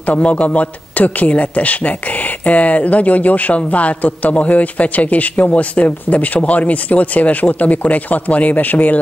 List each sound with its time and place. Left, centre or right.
0.0 s a man's voice: left